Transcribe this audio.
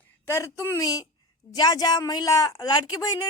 तर तुम्ही ज्या ज्या महिला लाडकी बहीण.